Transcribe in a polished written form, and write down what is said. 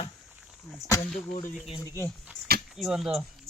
ಒಂದುಗೂಡುವಿಕೆಯೊಂದಿಗೆ ಈ ಒಂದು.